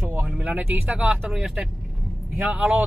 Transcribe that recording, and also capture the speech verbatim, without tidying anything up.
Ohjelmilla netistä kahtonut ja sitten ihan.